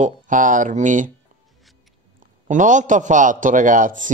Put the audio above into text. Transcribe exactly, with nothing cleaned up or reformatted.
armi. Una volta fatto, ragazzi,